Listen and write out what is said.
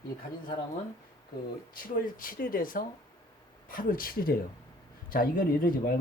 이 가진 사람은 그 7월 7일에서 8월 7일이에요. 자, 이걸 이러지 말고.